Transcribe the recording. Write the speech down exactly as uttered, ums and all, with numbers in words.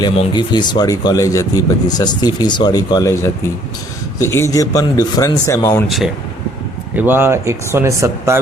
મોંઘી ફીસવાળી કોલેજ હતી, પછી સસ્તી ફીસવાળી કોલેજ હતી. તો એ જે પણ ડિફરન્સ એમાઉન્ટ છે, એવા એકસો ને સત્તાવીસ.